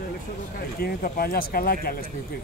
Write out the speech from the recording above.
Εκείνη τα παλιά σκαλάκια λες που υπήρχαν.